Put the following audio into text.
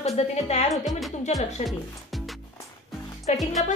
पद्धतीने तयार होते, म्हणजे तुमच्या लक्षात येईल. कटिंगला पण.